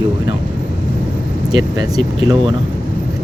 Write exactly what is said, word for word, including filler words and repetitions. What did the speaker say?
อยู่พี่น้อง เจ็ดแปดสิบกิโลเนาะ.